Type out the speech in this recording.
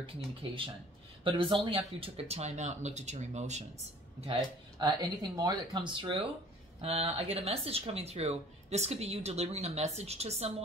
Communication. But it was only after you took a time out and looked at your emotions. Okay. Anything more that comes through? I get a message coming through. This could be you delivering a message to someone.